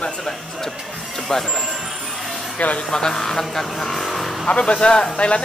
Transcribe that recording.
Ceban. Oke, lanjut makan kan. Apa bahasa Thailandnya?